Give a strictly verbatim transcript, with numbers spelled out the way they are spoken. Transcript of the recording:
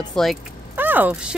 It's like, oh, shit.